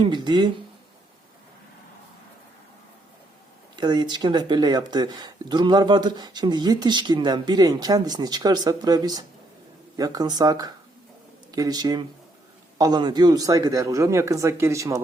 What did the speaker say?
Bildiği ya da yetişkin rehberle yaptığı durumlar vardır. Şimdi yetişkinden bireyin kendisini çıkarırsak buraya biz yakınsak gelişim alanı diyoruz saygıdeğer hocam. Yakınsak gelişim alanı.